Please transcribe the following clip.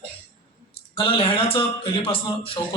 मला लिहिण्याचा पहिलेपासून शौक.